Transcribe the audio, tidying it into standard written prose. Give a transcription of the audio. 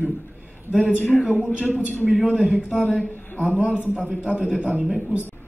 De reținut că cel puțin 1 milion de hectare anual sunt afectate de Tanymecus.